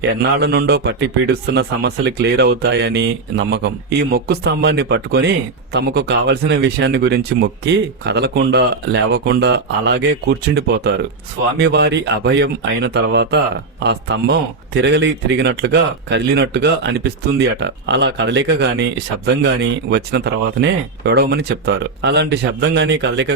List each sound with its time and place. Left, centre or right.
0.1 s a man's voice: right